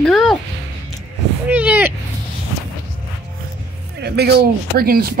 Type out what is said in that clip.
Girl, what is it? That big old freaking